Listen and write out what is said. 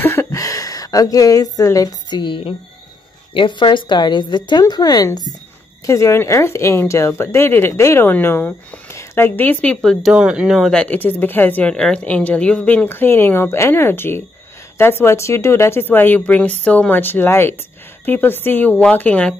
Okay, so let's see. Your first card is the Temperance, because you're an earth angel, but they don't know. Like, these people don't know that it is because you're an earth angel. You've been cleaning up energy. That's what you do. That is why you bring so much light. People see you walking.